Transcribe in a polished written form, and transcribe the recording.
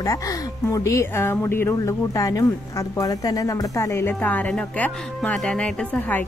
മുടിയുടെ ഉള്ളു കൂട്ടാനും അതുപോലെ തന്നെ നമ്മുടെ തലയിലെ താരനൊക്കെ മാറ്റാനായിട്ട് സഹായിക്കും.